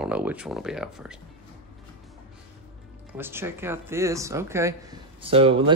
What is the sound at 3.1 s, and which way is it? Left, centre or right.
Speech, centre.